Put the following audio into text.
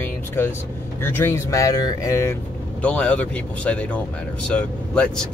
Because your dreams matter, and don't let other people say they don't matter. So let's